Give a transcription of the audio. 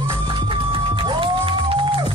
(no speech)